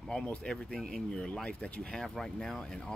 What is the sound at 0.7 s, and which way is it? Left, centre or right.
Speech, centre.